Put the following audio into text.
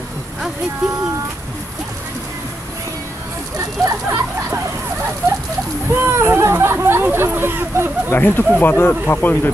아, 화이팅! 나 핸드폰 바꿨는데.